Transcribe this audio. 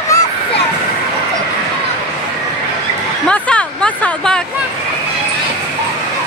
Masal, Masal bak.